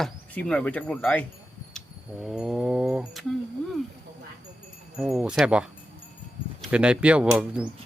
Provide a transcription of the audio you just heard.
ซิมหน่อยไปจากรสใด โอ้ โอ้ แซ่บบ่ เป็นไง เปรี้ยวบ่?